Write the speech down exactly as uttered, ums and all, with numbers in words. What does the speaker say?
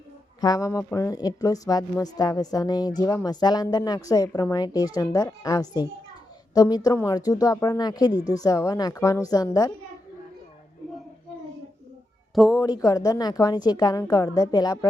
ખાવામાં પણ એટલો સ્વાદ મસ્ત આવે છે અને જેવા મસાલા અંદર નાખશો એ પ્રમાણે ટેસ્ટ અંદર આવશે. તો મિત્રો, મરચું તો આપણે નાખી દીધું છે, હવે નાખવાનું છે અંદર થોડીક હળદર નાખવાની છે, કારણ કે હળદર પહેલાં આપણે.